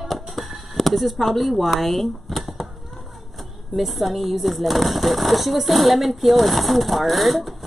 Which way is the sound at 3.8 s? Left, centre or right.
Centre.